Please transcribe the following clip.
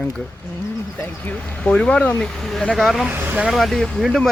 ഞങ്ങൾക്ക്. Thank you. അപ്പോൾ ഒരുപാട് നന്ദി. എന്നെ കാരണം ഞങ്ങളുടെ നാട്ടിൽ വീണ്ടും.